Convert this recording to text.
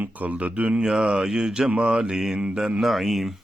Kıldı dünyayı cemalinden naim.